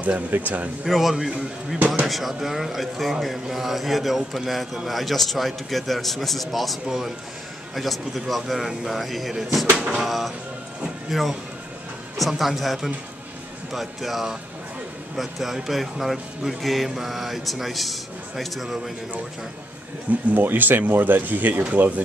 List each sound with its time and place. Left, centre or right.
0.3 s speech: right
0.8 s speech: centre
9.8 s speech: centre
10.0 s speech: centre
20.1 s speech: right
20.4 s speech: right